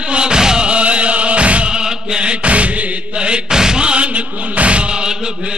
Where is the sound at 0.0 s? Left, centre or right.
Centre.